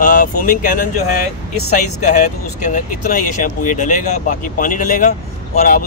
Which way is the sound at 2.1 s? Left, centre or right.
Left.